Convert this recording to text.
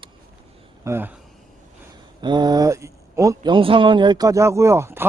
예. 영상은 여기까지 하고요.